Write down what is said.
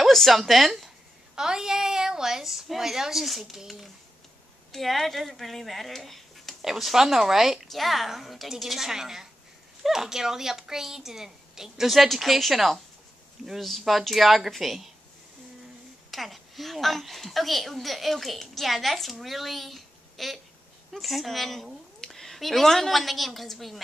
That was something. Oh, yeah, it was. Yeah. But that was just a game. Yeah, it doesn't really matter. It was fun though, right? Yeah, we did Dig into China. Yeah. We get all the upgrades and then dig It was educational. It was about geography. Kinda. Yeah. Okay, yeah, that's really it. Okay. And then we basically won the game because we